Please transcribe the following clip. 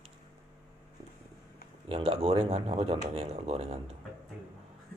Yang nggak gorengan, apa contohnya yang nggak gorengan tuh?